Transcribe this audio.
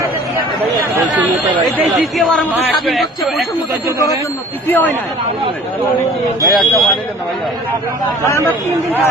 এই দেশ দ্বিতীয়বারের মতো স্বাধীন হচ্ছে বৈষম্যতা দূর করার জন্য, কিছুই হয় না। আমরা 3 দিন।